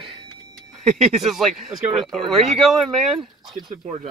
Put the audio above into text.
He's just like, let's go to the porta Where are you going, man? Let's get to the porta.